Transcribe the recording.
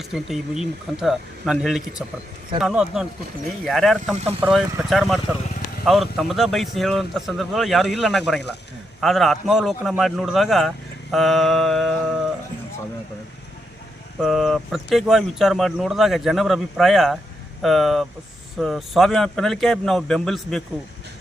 ಅಂತ ಈ ಮುಖಾಂತರ ನಾನು ಹೇಳಲಿಕ್ಕೆ ಇಚ್ಛಪಡ್ತೀನಿ. ನಾನು ಅದನ್ನ ಅನ್ಕೋತೀನಿ, ಯಾರ್ಯಾರು ತಮ್ಮ ತಮ್ಮ ಪರವಾಗಿ ಪ್ರಚಾರ ಮಾಡ್ತಾರೋ ಅವರು ತಮ್ಮದ ಬಯಸಿ ಹೇಳುವಂಥ ಸಂದರ್ಭದಲ್ಲಿ ಯಾರೂ ಇಲ್ಲ ಅನ್ನಕ್ಕೆ ಬರಂಗಿಲ್ಲ. ಆದ್ರೆ ಆತ್ಮಾವಲೋಕನ ಮಾಡಿ ನೋಡಿದಾಗ, ಪ್ರತ್ಯೇಕವಾಗಿ ವಿಚಾರ ಮಾಡಿ ನೋಡಿದಾಗ ಜನರ ಅಭಿಪ್ರಾಯ ಸ್ವಾಭಿಮಾನ ಪ್ಯಾನಲ್ಗೆ ನಾವು ಬೆಂಬಲಿಸಬೇಕು.